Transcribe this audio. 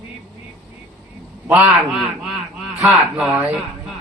บ้าน ธาตุน้อย